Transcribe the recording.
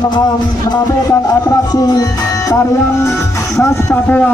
Menampilkan atraksi tarian khas Papua.